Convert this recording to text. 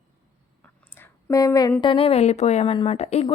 మేము వెంటనే వెళ్ళిపోయామన్నమాట. ఈ.